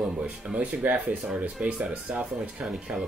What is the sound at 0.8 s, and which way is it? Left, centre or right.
Speech, right.